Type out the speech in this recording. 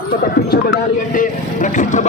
తప్పించబడాలి అంటే, రక్షించబడాలి.